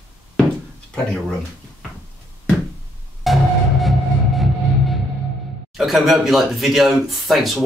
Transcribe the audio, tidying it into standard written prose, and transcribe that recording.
There's plenty of room. Okay, we hope you liked the video. Thanks for